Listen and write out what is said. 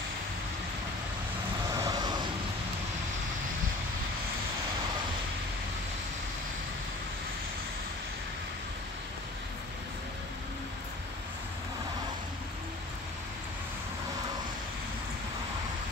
(no speech)